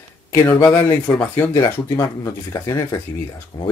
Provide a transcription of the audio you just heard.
que nos va a dar la información de las últimas notificaciones recibidas. Como